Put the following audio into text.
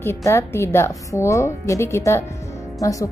Kita tidak full, jadi kita masuk.